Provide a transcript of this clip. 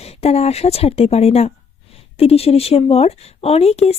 তারা আশা ছাড়তে পারে না। 30শে ডিসেম্বর অনেকে।